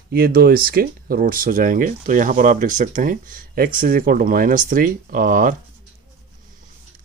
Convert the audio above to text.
ये दो इसके रूट्स हो जाएंगे। तो यहाँ पर आप लिख सकते हैं x is equal to -3 और।